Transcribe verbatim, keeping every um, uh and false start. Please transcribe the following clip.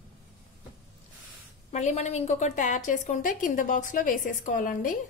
మళ్ళీ మనం ఇంకొకటి తయారు చేసుకుంటే కింద బాక్స్లో వేసేసుకోవాలండి.